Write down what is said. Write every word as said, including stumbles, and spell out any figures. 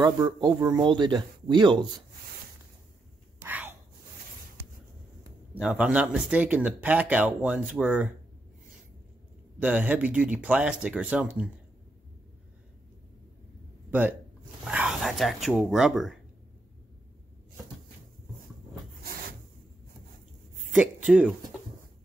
Rubber overmolded wheels. Wow. Now, if I'm not mistaken, the Packout ones were the heavy-duty plastic or something. But, wow, that's actual rubber. Thick, too.